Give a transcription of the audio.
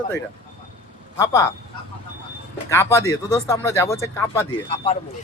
তো এটা ফাপা কাপা দিয়ে। তো দোস্ত আমরা যাবো হচ্ছে কাপা দিয়ে। কাপার মোড়।